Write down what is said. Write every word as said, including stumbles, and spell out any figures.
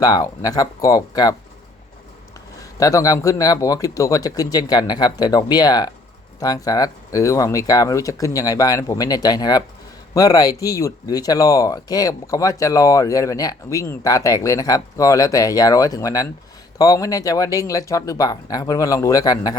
ล่านะครับกอบกับ ถ้าทองคำขึ้นนะครับผมว่าคริปโตก็จะขึ้นเช่นกันนะครับ แต่ดอกเบี้ยทางสหรัฐหรือฝั่งอเมริกาไม่รู้จะขึ้นยังไงบ้างนะผมไม่แน่ใจนะครับ เมื่อไหร่ที่หยุดหรือชะลอ แค่คำว่าจะรอหรืออะไรแบบนี้วิ่งตาแตกเลยนะครับ ก็แล้วแต่อย่ารอให้ถึงวันนั้น ทองไม่แน่ใจว่าเด้งและ short หรือเปล่านะครับเพื่อนๆลองดูแล้วกันนะครับ